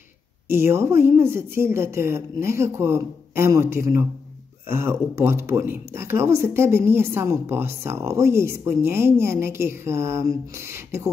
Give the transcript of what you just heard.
I ovo ima za cilj da te nekako emotivno upotpuni. Dakle, ovo za tebe nije samo posao, ovo je ispunjenje nekog